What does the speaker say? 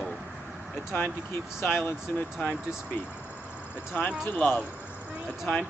A time to keep silence and a time to speak. A time to love, a time